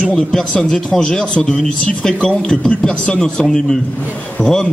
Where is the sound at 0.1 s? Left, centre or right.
Centre.